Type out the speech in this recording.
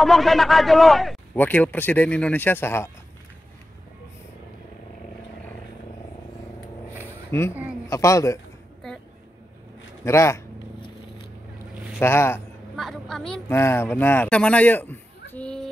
Ngomong seenak aja lo. Wakil Presiden Indonesia saha? Apal teu? Nyerah. Saha? Ma'ruf Amin. Nah, benar. Mana yuk?